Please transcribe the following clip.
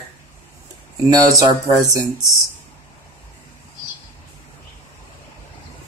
It knows our presence.